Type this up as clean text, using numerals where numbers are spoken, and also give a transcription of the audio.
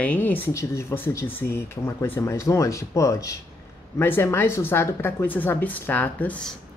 Em sentido de você dizer que uma coisa é mais longe? Pode. Mas é mais usado para coisas abstratas.